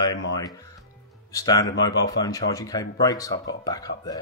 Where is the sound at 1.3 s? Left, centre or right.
Centre.